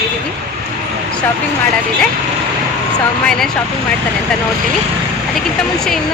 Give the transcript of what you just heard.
ಇದ್ದೀವಿ, ಶಾಪಿಂಗ್ ಮಾಡೋದಿದೆ. ಸೊ ಅಮ್ಮ ಏನೇ ಶಾಪಿಂಗ್ ಮಾಡ್ತಾರೆ ಅಂತ ನೋಡ್ತೀನಿ. ಅದಕ್ಕಿಂತ ಮುಂಚೆ ಇನ್ನೂ.